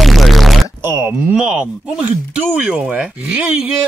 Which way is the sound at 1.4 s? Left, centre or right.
Centre.